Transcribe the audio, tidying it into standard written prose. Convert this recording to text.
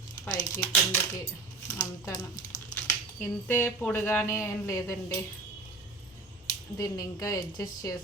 పైకి కిందకి అంతాను. ఇంతే పొడుగానే ఏం లేదండి, దీన్ని ఇంకా అడ్జస్ట్.